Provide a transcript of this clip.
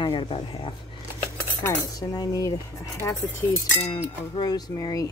I got about half. Alright, so now I need a half a teaspoon of rosemary.